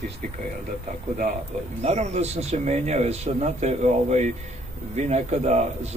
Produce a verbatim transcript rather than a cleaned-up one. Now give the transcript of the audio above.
Statistika, jel da, tako da, naravno da sam se menjao, sad, znate, ovaj, vi nekada.